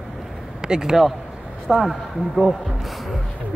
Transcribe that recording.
Ik wel. Staan in de goal.